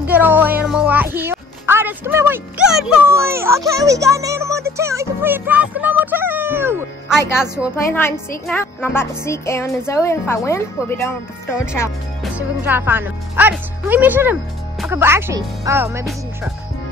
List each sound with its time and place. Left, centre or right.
0.1 s speech: centre
7.7 s a child's voice: centre
12.2 s speech: centre